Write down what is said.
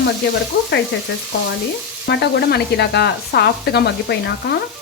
మగ్గే వరకు ఫ్రై చేసేసుకోవాలి. టమాటా కూడా మనకి ఇలాగా సాఫ్ట్గా మగ్గిపోయినాక.